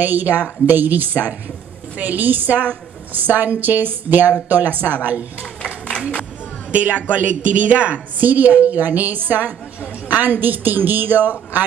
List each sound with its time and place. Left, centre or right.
0.0 s a woman's voice: right
5.6 s a sound: left
6.7 s a woman's voice: right